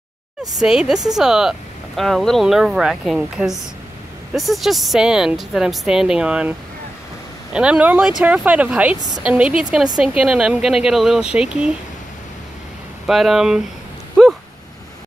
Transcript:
I say this is a little nerve-wracking because this is just sand that I'm standing on. And I'm normally terrified of heights, and maybe it's gonna sink in and I'm gonna get a little shaky. But, whew.